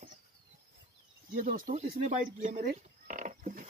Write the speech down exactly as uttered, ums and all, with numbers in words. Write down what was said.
ये दोस्तों इसने बाइट किया मेरे।